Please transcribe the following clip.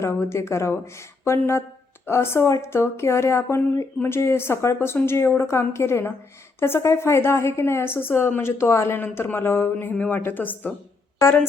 करावं, ते करावं. पण ना असं वाटतं की अरे, आपण म्हणजे सकाळपासून जे एवढं काम केले ना, त्याचा काय फायदा आहे की नाही, असंच म्हणजे तो आल्यानंतर मला नेहमी वाटत असतं. कारण.